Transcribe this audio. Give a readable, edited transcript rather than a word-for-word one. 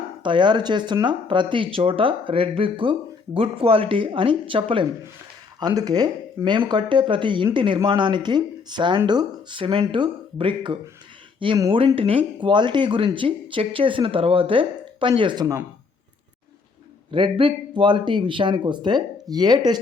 తయారు చేస్తున్న ప్రతి చోట red brick good quality అని చెప్పలేం. అందుకే మేము కట్టే ప్రతి ఇంటి నిర్మాణానికి sand, cement, brick ఈ మూడింటిని క్వాలిటీ గురించి చెక్ చేసిన తర్వాతే పనిచేస్తున్నాం. Red brick quality విషయానికి వస్తే ఏ టెస్ట్.